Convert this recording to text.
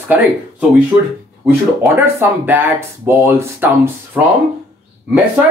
Correct? So we should order some bats, balls, stumps from Messrs.